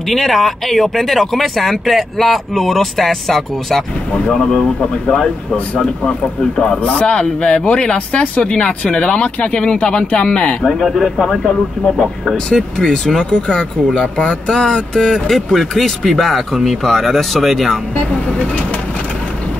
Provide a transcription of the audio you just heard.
Ordinerà e io prenderò come sempre la loro stessa cosa. Buongiorno, benvenuto a McDrive, sono Gianni, come posso aiutarla? Salve, vorrei la stessa ordinazione della macchina che è venuta avanti a me. Venga direttamente all'ultimo box. Si è preso una Coca-Cola, patate e poi il crispy bacon mi pare, adesso vediamo.